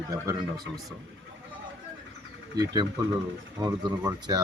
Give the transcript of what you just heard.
72వ సంవత్సరం. ఈ టెంపుల్ పునరుద్ధరణ కూడా చేయాలి.